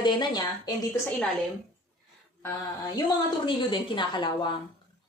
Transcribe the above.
Kadena niya, and dito sa ilalim, yung mga tornilyo din kinakalawang.